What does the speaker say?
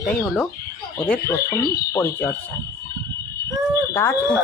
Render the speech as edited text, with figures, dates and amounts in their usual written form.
এটাই হলো ওদের প্রথম পরিচর্যা। গাছ।